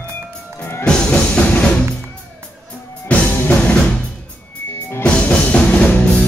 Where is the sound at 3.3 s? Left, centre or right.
Left.